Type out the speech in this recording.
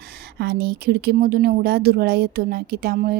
आणि खिडकीमधून एवढा धुरळा येतो ना की त्यामुळे.